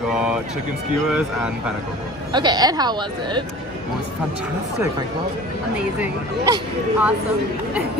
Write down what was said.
Got chicken skewers and panna cotta. Okay, and how was it? It was fantastic, thank God. Amazing. Awesome.